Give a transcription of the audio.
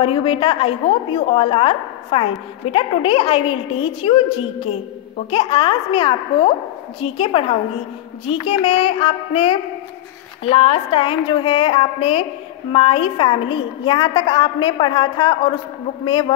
Are you beta? I hope you all are fine. बेटा today I will teach you GK. Okay, आज मैं आपको GK पढ़ाऊंगी। GK में आपने लास्ट टाइम जो है आपने my family यहाँ तक आपने पढ़ा था और उस बुक में।